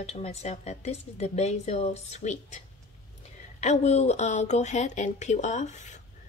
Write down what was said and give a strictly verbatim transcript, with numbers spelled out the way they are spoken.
To myself that this is the basil sweet. I will uh, go ahead and peel off.